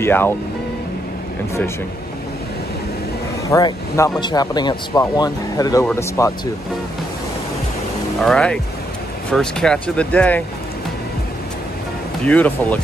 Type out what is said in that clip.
Be out and fishing. All right, not much happening at spot one. Headed over to spot two. All right, first catch of the day. Beautiful looking.